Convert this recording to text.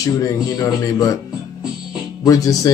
Shooting, you know what I mean? But we're just saying.